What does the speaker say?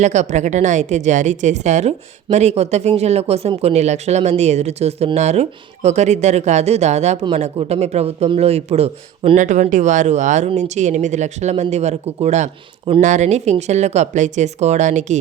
కీలక ప్రకటన అయితే జారీ చేశారు. మరి కొత్త పింఛన్ల కోసం కొన్ని లక్షల మంది ఎదురు చూస్తున్నారు. ఒకరిద్దరు కాదు, దాదాపు మన కూటమి ప్రభుత్వంలో ఇప్పుడు ఉన్నటువంటి వారు 6 నుంచి 8 లక్షల మంది వరకు కూడా ఉన్నారని, పింఛన్లకు అప్లై చేసుకోవడానికి.